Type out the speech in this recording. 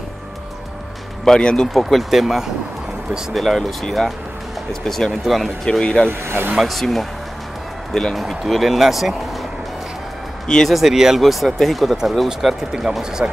Variando un poco el tema, pues, de la velocidad, especialmente cuando me quiero ir al máximo de la longitud del enlace. Y ese sería algo estratégico, tratar de buscar que tengamos esa